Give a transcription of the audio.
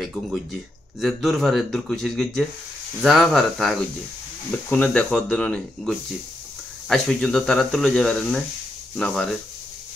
Beggún goijjé. Zeddúr fare eddúr kucíc goijjé, za fare ta goijjé. Bekkúne dekódde noni goijjé. Aij foijjonto taráttu loi zai farer né? No farer.